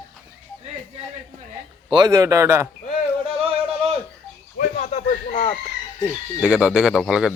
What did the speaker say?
ওই যে ওটা ওটা। দেখে দাও, দেখে দাও ভালো করে।